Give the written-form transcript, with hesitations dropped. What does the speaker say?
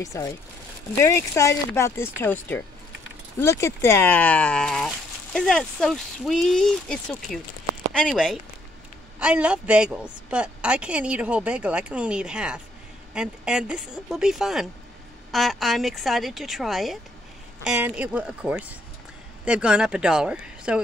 Sorry. I'm very excited about this toaster. Look at that. Isn't that so sweet? It's so cute. Anyway, I love bagels, but I can't eat a whole bagel. I can only eat half. And this will be fun. I'm excited to try it. And it will, of course, they've gone up $1. So